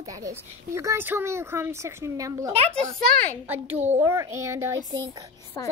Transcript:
That is. You guys told me in the comment section down below. That's a sun. A door, and I think sun.